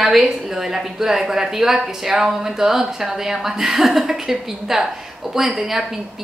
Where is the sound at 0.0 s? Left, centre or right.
Centre.